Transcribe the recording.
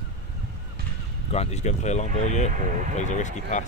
Grant is going to play a long ball here, or plays a risky pass.